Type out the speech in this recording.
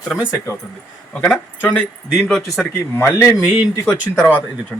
మాత్రమే సెట్ అవుతుంది. ఓకేనా? చూడండి, దీంట్లో వచ్చేసరికి మళ్ళీ మీ ఇంటికి వచ్చిన తర్వాత ఇది చూడండి.